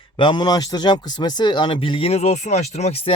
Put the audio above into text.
Ben bunu açtıracağım kısmetse, hani bilginiz olsun, açtırmak isteyen.